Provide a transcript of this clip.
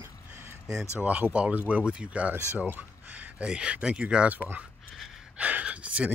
And so I hope all is well with you guys. So, hey, thank you guys for sending.